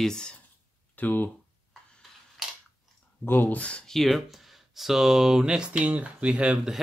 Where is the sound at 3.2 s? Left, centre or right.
Left.